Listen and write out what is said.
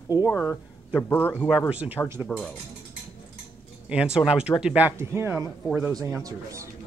Or the borough, whoever's in charge of the borough. And so when I was directed back to him for those answers.